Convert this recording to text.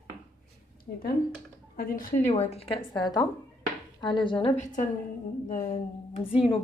إذا غادي نخليو هذا الكاس هذا على جنب حتى نزينو.